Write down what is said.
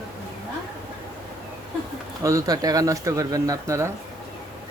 অযথা টাকা নষ্ট করবেন না আপনারা।